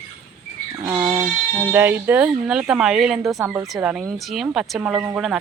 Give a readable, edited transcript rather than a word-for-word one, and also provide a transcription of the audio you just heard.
എന്താ ഇത് ഇന്നലത്തെ മഴയിൽ എന്തോ സംഭവിച്ചതാണ്. ഇഞ്ചിയും പച്ചമുളകും കൂടെ.